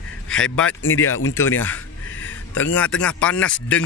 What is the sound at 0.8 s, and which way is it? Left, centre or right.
Speech, left.